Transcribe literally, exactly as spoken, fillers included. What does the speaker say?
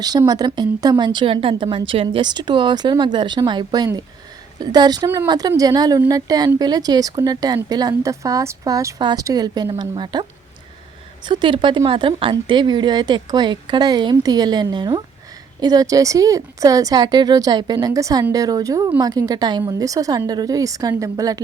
దర్శనం మాత్రం ఎంత మంచిగా అంటే అంత మంచిగా అయింది. జస్ట్ టూ అవర్స్లో మాకు దర్శనం అయిపోయింది. దర్శనంలో మాత్రం జనాలు ఉన్నట్టే అనిపించలే, చేసుకున్నట్టే అనిపించలే, అంత ఫాస్ట్ ఫాస్ట్ ఫాస్ట్గా వెళ్ళిపోయినాం అనమాట. సో తిరుపతి మాత్రం అంతే. వీడియో అయితే ఎక్కువ ఎక్కడ ఏం తీయలేను నేను. ఇది వచ్చేసి సాటర్డే రోజు అయిపోయినాక సండే రోజు మాకు ఇంకా టైం ఉంది. సో సండే రోజు ఇస్కాన్ టెంపుల్ అట్లా.